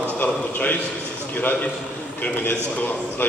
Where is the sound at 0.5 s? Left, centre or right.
Left.